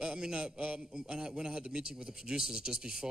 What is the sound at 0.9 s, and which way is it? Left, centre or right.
Speech, right.